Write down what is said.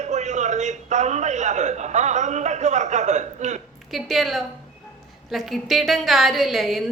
എന്ന് പറഞ്ഞ് തന്തയില്ലാത്തവൻ, തന്തക്ക് പറക്കാത്തവൻ. കിട്ടിയല്ലോ. അല്ല, കിട്ടിയിട്ടും കാര്യമില്ല.